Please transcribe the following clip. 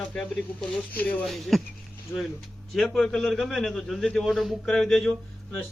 Fabric ઉપર વસ્તુ રહેવાની છે, જોઈ લો. જે કોઈ કલર ગમે ને તો જલ્દીથી ઓર્ડર બુક કરાવી દેજો અને.